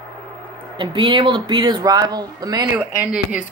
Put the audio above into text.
And being able to beat his rival, the man who ended his